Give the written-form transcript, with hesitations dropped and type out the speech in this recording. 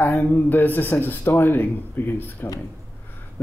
And there's this sense of styling begins to come in.